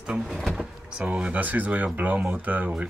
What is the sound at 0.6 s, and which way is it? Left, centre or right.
Speech, right.